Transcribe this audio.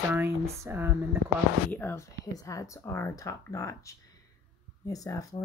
Designs and the quality of his hats are top notch. His